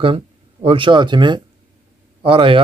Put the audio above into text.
Bakın ölçü aletimi araya.